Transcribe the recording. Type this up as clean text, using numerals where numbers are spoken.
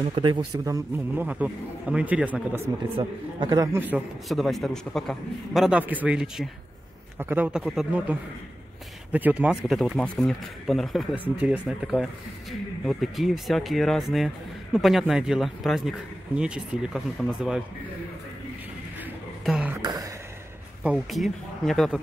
Но когда его всегда, ну, много, то оно интересно, когда смотрится. А когда, ну все, все, давай, старушка, пока. Бородавки свои лечи. А когда вот так вот одно, то... Вот эти вот маски, вот эта вот маска мне понравилась, интересная такая. Вот такие всякие разные. Ну, понятное дело, праздник нечисти, или как они там называют. Так, пауки. У меня когда-то